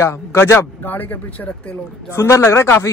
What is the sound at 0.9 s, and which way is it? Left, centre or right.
Speech, left.